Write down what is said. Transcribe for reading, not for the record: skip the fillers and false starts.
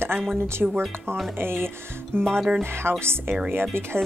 I wanted to work on a modern house area because